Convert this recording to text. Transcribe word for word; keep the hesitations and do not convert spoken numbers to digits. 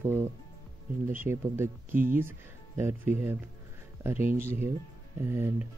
uh, in the shape of the keys that we have arranged here. And.